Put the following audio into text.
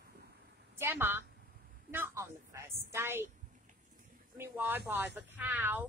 Demma, not on the first date. I mean, why buy the cow?